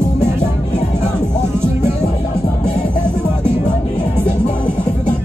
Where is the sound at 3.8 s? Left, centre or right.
Left.